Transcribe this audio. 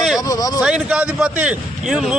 సైనికాధిపతి.